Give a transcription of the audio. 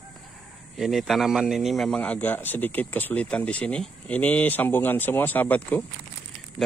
Ini tanaman ini memang agak sedikit kesulitan di sini. Ini sambungan semua sahabatku.